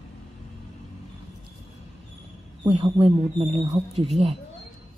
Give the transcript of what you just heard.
Ui, học 11 mà lừa học chữ gì?